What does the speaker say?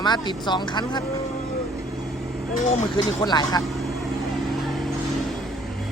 มาติดสองคันครับ โอ้เมื่อคืนนี้คนหลายครับ